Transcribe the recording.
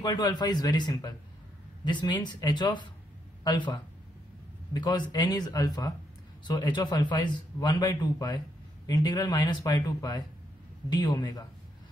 Equal to alpha is very simple. This means h of alpha, because n is alpha, so h of alpha is 1 by 2 pi integral minus pi to pi d omega.